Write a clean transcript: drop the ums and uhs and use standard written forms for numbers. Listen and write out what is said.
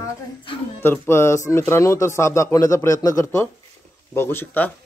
तर मित्रांनो, तर साप दाखवण्याचा प्रयत्न करतो, बघू शकता.